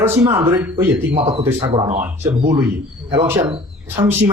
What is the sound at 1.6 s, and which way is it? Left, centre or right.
Speech, centre.